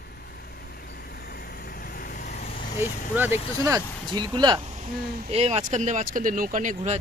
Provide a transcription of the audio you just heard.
এই পুরা দেখতেছো না ঝিলগুলা, এই মাঝখান দিয়ে মাঝখান দিয়ে নৌকা নিয়ে ঘোরায়।